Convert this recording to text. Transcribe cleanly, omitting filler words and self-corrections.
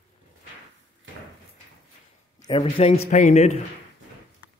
Everything's painted.